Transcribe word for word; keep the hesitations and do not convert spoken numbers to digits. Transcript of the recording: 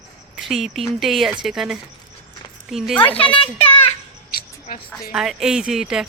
Three, তিনটেই আছে এখানে, তিনটেই দেখা যাচ্ছে। আর এই যে এটা।